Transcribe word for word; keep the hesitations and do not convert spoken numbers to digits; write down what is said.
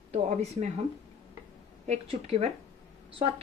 तो अब इसमें हम एक चुटकी भर स्वाद।